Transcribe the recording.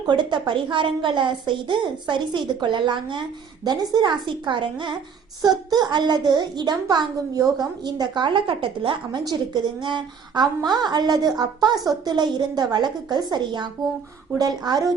கொடுத்த பரிகாரங்களை செய்து சரி செய்து கொள்ளலாங்க. தனுசு ராசிக்காரங்க சொத்து அல்லது இடம் வாங்கும் யோகம் இந்த காலகட்டத்தில் அமைஞ்சிருக்குதுங்க. அம்மா அல்லது அப்பா சொத்துல இருந்த வழக்குகள் சரியாகும். உடல் ஆரோக்கியம்.